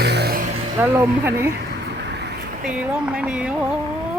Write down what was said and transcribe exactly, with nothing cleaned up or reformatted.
แล้วลมคันนี้ ตีร่มไม่ดีโอ้